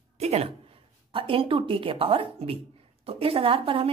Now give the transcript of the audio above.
ठीक है ना, और इंटू टी के पावर बी। तो इस आधार पर हमें।